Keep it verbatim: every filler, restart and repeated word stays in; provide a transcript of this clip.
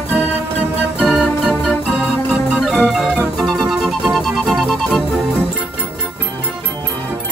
(no speech)